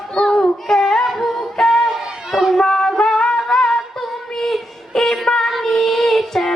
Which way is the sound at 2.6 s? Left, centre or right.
Centre.